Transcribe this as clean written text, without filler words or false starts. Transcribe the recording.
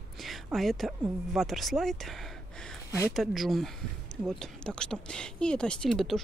А это Waterslide, а это Джун. Вот, так что. И это астильбы тоже.